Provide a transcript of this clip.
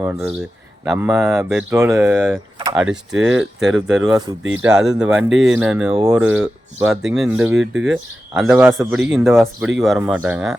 பண்ணுறது? நம்ம பெட்ரோலு அடிச்சுட்டு தெரு தெருவாக சுற்றிட்டு, அது இந்த வண்டி நான் ஒவ்வொரு பார்த்திங்கன்னா இந்த வீட்டுக்கு அந்த வாசப்படிக்கு இந்த வாசப்படிக்கு வர மாட்டாங்க.